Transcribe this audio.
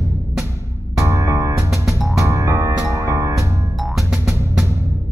(no speech)